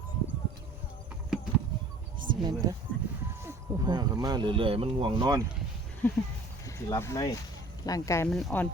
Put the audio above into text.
Samantha. โอ้โห มาก็มาเรื่อยๆ มันง่วงนอน สิหลับใน ร่างกายมันอ่อน